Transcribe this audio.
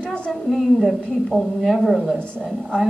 It doesn't mean that people never listen. I